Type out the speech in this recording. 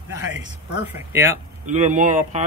Nice, perfect. Yeah. A little more up high.